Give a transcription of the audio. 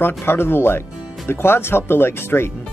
Front part of the leg. The quads help the leg straighten.